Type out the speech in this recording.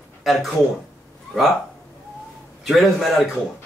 Out of corn, right? Doritos are made out of corn.